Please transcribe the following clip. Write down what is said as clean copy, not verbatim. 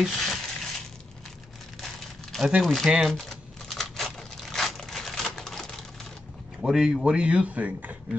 I think we can. What do you think?